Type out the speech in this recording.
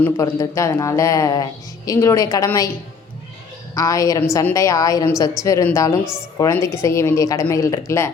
பிறந்திருக்கு. அதனால் எங்களுடைய கடமை, 1000 சண்டை 1000 சச்சரவு இருந்தாலும் குழந்தைக்கு செய்ய வேண்டிய கடமைகள் இருக்குல்ல.